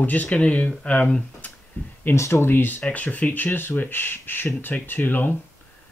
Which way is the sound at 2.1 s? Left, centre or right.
Left.